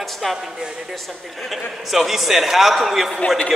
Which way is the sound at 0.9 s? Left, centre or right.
Centre.